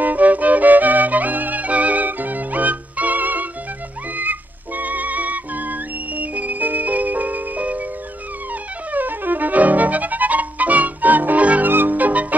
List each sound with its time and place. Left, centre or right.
0.0 s music: right
8.9 s music: right
11.7 s music: right